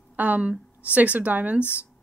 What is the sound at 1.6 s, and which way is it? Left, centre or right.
Speech, left.